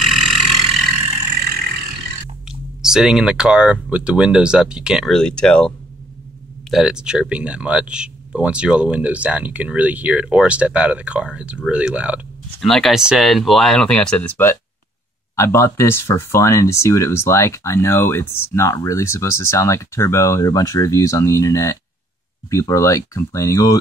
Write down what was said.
Sitting in the car with the windows up, you can't really tell that it's chirping that much. But once you roll the windows down, you can really hear it, or step out of the car. It's really loud. And like I said, well, I don't think I've said this, but I bought this for fun and to see what it was like. I know it's not really supposed to sound like a turbo. There are a bunch of reviews on the internet. People are complaining, oh,